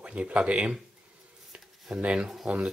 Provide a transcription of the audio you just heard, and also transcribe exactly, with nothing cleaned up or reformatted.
when you plug it in. And then on the